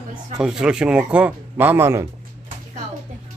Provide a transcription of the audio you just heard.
Construction worker? Mama는? Ikaw.